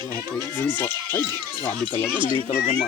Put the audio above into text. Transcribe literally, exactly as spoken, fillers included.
Okay, yun po. Ay, grabe talaga. Hindi talaga ma...